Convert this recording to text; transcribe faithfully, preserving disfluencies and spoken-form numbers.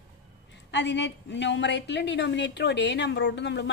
അതിനെ ന്യൂമറേറ്ററിലും ഡിനോമിനേറ്ററും ഒരേ നമ്പറോട് നമ്മൾ.